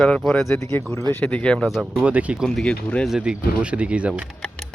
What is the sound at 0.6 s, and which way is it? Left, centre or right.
Speech, left.